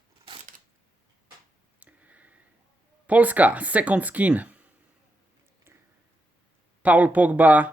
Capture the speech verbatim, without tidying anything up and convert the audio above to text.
Polska, Second Skin. Paul Pogba.